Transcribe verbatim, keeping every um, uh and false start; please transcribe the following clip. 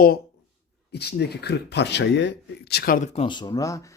O içindeki kırık parçayı çıkardıktan sonra.